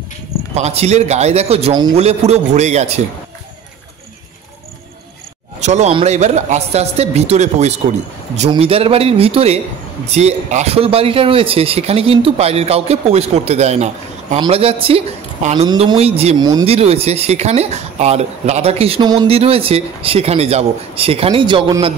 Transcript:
পাঁচিলের গায়ে দেখো জঙ্গলে পুরো ভরে গেছে। চলো আমরা এবার আস্তে আস্তে ভিতরে প্রবেশ করি। জমিদার বাড়ির ভিতরে যে আসল বাড়িটা রয়েছে সেখানে কিন্তু বাইরের কাউকে প্রবেশ করতে দেয় না। আমরা যাচ্ছি আনন্দময়ী যে মন্দির রয়েছে সেখানে, আর রাধাকৃষ্ণ মন্দির রয়েছে সেখানে যাব। সেখানেই জগন্নাথ।